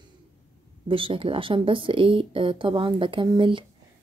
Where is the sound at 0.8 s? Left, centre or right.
Right.